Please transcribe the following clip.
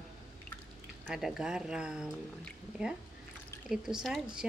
Ada garam ya. Itu saja.